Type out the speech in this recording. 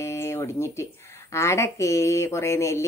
ഒടിഞ്ഞിട്ട് ആടെ കയറി കുറേ നെല്ല്.